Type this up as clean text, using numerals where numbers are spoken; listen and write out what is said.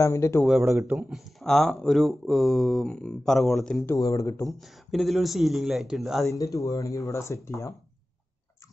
ലാമ്പിന്റെ 2 ഇവിടെ കിട്ടും, ആ ഒരു പറകോളത്തിന്റെ 2 ഇവിടെ കിട്ടും. പിന്നെ ഇതിലൊരു സീലിംഗ് ലൈറ്റ് ഉണ്ട്, അതിന്റെ 2 വേണമെങ്കിൽ ഇവിടെ സെറ്റ് ചെയ്യാം.